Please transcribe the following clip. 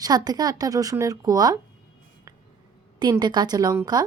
7 থেকে 8টা রসুনের কোয়া, 3টে কাঁচা লঙ্কা।